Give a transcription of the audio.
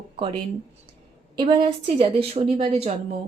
করেন। এবার আসছি যাদের শনিবারে জন্ম।